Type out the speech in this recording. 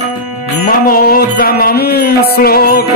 ममोत्तमं श्लोक।